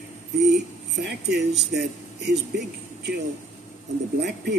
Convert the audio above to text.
The fact is that his big kill on the black people.